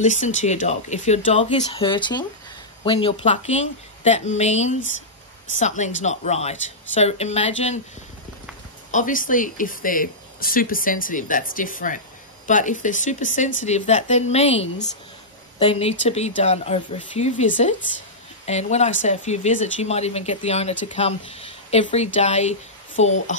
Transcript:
Listen to your dog. If your dog is hurting when you're plucking, that means something's not right. So imagine, obviously, if they're super sensitive, that's different. But if they're super sensitive, that then means they need to be done over a few visits. And when I say a few visits, you might even get the owner to come every day for a